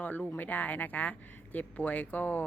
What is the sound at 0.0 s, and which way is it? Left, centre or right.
Speech, left.